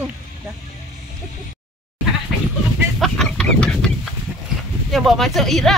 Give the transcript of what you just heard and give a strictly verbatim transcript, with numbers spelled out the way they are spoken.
Dah. Yang bawa masuk Ira.